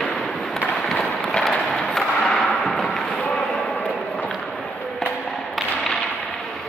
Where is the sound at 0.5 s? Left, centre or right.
Centre.